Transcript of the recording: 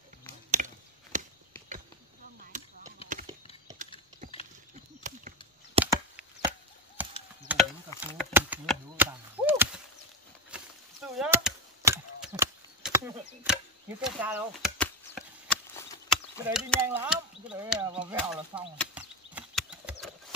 Tự nhá. Chứ cái xa đâu. Cái đấy đi nhanh lắm, cái đấy vào vèo là xong.